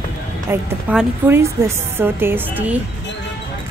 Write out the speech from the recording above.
Like the pani puris were so tasty.